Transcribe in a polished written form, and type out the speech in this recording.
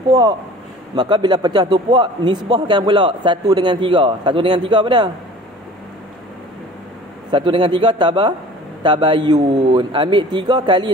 Puak. Maka bila pecah tu puak, nisbahkan pula 1 dengan 3. 1 dengan 3 apa dia? 1 dengan 3 tabayun. Ambil 3 kali.